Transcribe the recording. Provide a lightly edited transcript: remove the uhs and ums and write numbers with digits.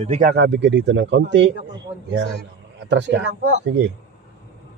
Di kakabig ka dito ng kaunti. Yan. Atras ka. Lang po. Sige.